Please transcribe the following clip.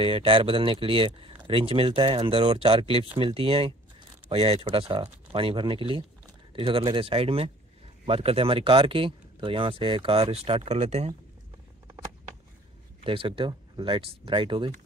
ये टायर बदलने के लिए रिंच मिलता है, अंदर और 4 क्लिप्स मिलती हैं, और यह है छोटा सा पानी भरने के लिए। तो इसे कर लेते हैं साइड में। बात करते हैं हमारी कार की। तो यहाँ से कार स्टार्ट कर लेते हैं। देख सकते हो लाइट्स ब्राइट हो गई।